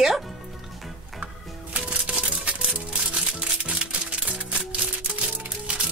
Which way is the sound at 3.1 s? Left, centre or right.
Right.